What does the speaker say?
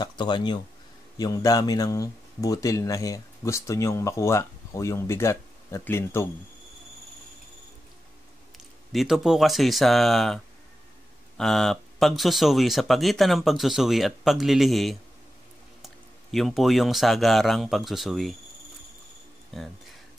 Saktuhan nyo yung dami ng butil na gusto nyong makuha o yung bigat at lintog. Dito po kasi sa pagsusuwi, sa pagitan ng pagsusuwi at paglilihi, yun po yung sagarang pagsusuwi. Yan.